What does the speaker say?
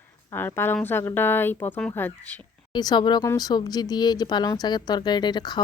আর পালং শাকটা এই প্রথম খাচ্ছি। এই সব রকম সবজি দিয়ে যে পালং শাকের তরকারিটা, এটা খাওয়া।